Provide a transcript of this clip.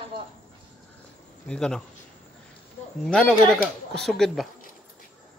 Ikaw no. Ngano kay ka kusugid ba?